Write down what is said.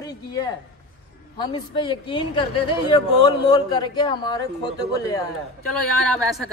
की है, हम इस पे यकीन करते थे, ये गोल मोल करके हमारे खोते को ले आया। चलो यार, आप ऐसा।